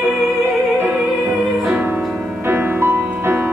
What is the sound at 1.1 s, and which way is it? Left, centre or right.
Music, centre.